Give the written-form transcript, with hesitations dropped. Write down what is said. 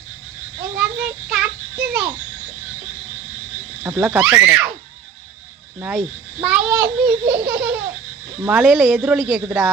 அப்படிலாம் கத்தக்கூடாது. நாய் மலையில் எதிரொலி கேட்குதுடா.